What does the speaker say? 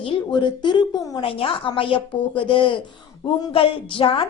ஒரு திருப்பு முனையா அமைய போகுது. உங்கள் ஜாதக